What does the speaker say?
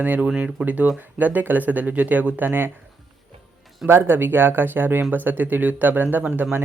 ನೀರು ಕುಡಿದು ಗದ್ದೆ ಕೆಲಸದಲ್ಲೂ ಜೊತೆಯಾಗುತ್ತಾನೆ. ಭಾರ್ಗವಿಗೆ ಆಕಾಶ್ ಯಾರು ಎಂಬ ಸತ್ಯ ತಿಳಿಯುತ್ತಾ ಬೃಂದಾವನದ ಮನೆ.